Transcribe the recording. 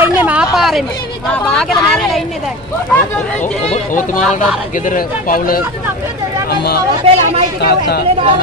ඉන්නේ මාපාරෙම. මා බාගෙට මැරිලා ඉන්නේ දැන්. ඔබතුමාලට ගෙදර පවුල අම්මා අපේ ළමයි ටික තාත්තා.